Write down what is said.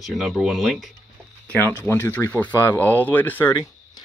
It's your number one link. Count 1, 2, 3, 4, 5 all the way to 30.